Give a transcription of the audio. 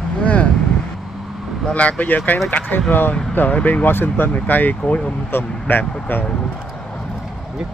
Đà Lạt bây giờ cây nó chặt hết rồi. Trời ơi, bên Washington này cây cối um tùm đẹp quá trời luôn. Nhất.